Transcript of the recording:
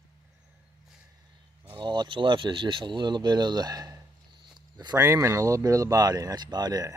All that's left is just a little bit of the frame and a little bit of the body, and that's about it.